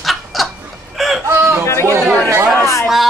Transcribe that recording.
Oh, Gotta get it on our side.